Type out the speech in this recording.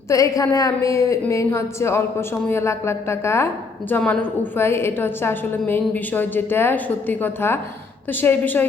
তো এখানে আমি মেইন হচ্ছে অল্প সময়ে লাখ লাখ টাকা জমানোর উপায়, এটা হচ্ছে আসলে মেইন বিষয়, যেটা সত্যি কথা। তো সেই বিষয়।